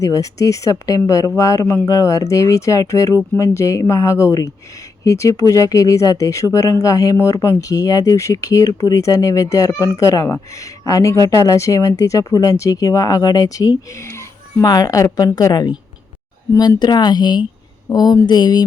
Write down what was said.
दिवस 30 सप्टेंबर, वार मंगळवार. देवीचे आठवे रूप म्हणजे महागौरी. हिची पूजा केली जाते. शुभ रंग आहे मोरपंखी. या दिवशी खीर पुरीचा नैवेद्य अर्पण करावा आणि घटाला शेवंतीच्या फुलांची किंवा आघाड्याची माळ अर्पण करावी. मंत्र आहे ओम देवी.